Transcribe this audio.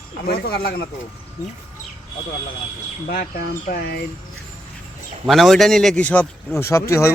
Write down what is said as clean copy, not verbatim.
অত কাট লাগে না তো, অত কাট লাগে না তো। বাটাম পাইল। মানে ওইটা নিলে কি সবটি হইব?